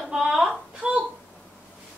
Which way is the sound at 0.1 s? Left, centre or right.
Centre.